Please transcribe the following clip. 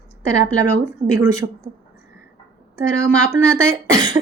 तर आपला ब्लाऊज बिघडू शकतो. तर मग आपण आता.